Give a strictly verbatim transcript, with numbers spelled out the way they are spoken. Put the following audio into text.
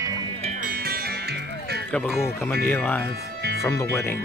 Gabagool coming to you live from the wedding.